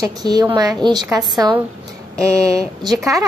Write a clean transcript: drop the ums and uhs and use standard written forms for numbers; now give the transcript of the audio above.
Aqui uma indicação de caráter.